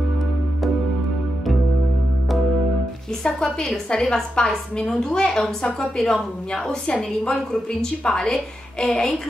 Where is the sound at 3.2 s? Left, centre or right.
Centre.